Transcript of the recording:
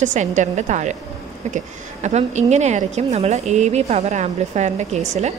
സെൻറ്ററിന്റെ താഴെ. ഓക്കെ, അപ്പം ഇങ്ങനെയായിരിക്കും നമ്മൾ AV power ആംപ്ലിഫയറിന്റെ കേസിൽ.